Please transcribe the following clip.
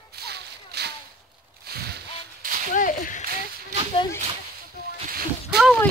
Wait. Oh my.